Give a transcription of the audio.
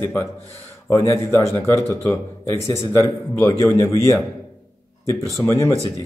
Taip pat. O netgi dažną kartą tu elgsiesi dar blogiau negu jie. Taip ir su manim atsitiko.